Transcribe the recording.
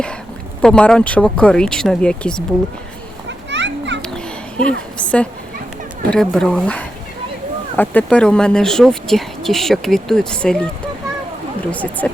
Помаранчево-коричневі якісь були. І все перебрала. А тепер у мене жовті, ті, що квітують все літо. Друзі, це